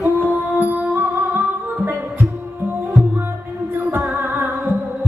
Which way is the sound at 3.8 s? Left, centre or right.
Right.